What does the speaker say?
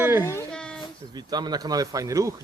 Witamy na kanale Fajny Ruch.